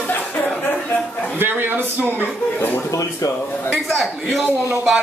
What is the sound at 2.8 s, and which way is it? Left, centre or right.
Speech, left.